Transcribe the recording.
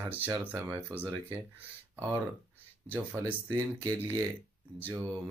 हर sir से महफूज रखे। और जो फ़लस्तीन के लिए जो।